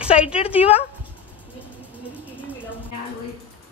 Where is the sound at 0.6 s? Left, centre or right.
Left.